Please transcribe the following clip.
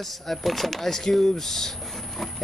I put some ice cubes.